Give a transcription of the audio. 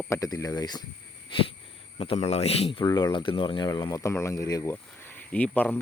പറ്റത്തില്ല ഗൈസ്. മൊത്തം വെള്ളമായി, ഫുള്ള് വെള്ളത്തിൽ എന്ന് പറഞ്ഞാൽ വെള്ളം മൊത്തം വെള്ളം കയറിയേക്കുക. ഈ പറമ്പ്.